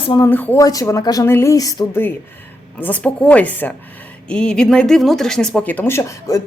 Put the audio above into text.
Вона не хоче, вона каже: "Не лізь туди, заспокойся і віднайди внутрішній спокій", тому що.